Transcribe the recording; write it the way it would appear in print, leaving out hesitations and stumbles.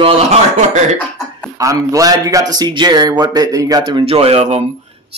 All the hard work. I'm glad you got to see Jerry, what bit that you got to enjoy of him.